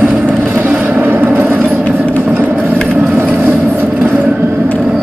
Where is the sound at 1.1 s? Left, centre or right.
Right.